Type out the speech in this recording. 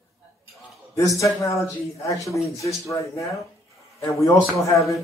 This technology actually exists right now, and we also have it.